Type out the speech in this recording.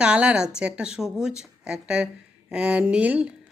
Colour আছে, একটা সবুজ, একটা নীল।